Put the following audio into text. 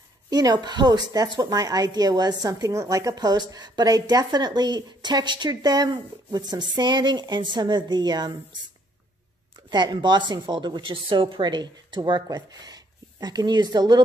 You know, post, that's what my idea was, something like a post, but I definitely textured them with some sanding and some of the that embossing folder, which is so pretty to work with. I can use a little